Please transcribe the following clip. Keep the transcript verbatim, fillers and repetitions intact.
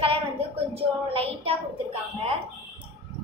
Colour வந்து கொஞ்சம் லைட்டாக கொடுத்துருக்காங்க.